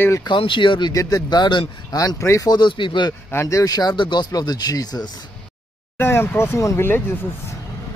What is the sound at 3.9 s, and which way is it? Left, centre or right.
Speech, left.